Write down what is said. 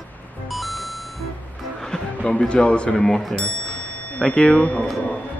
Don't be jealous anymore. Yeah. Thank you.